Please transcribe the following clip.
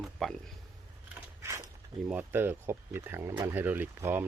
ปั่น มีมอเตอร์ครบ มีถังน้ำมันไฮดรอลิกพร้อม